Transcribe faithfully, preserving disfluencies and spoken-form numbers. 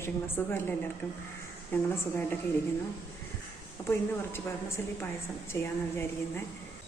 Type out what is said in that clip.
സുഖമല്ല എല്ലാവർക്കും? ഞങ്ങൾ സുഖമായിട്ടൊക്കെ ഇരിക്കുന്നു. അപ്പോൾ ഇന്ന് കുറച്ച് വെർമസെല്ലി പായസം ചെയ്യാമെന്ന് വിചാരിക്കുന്നത്.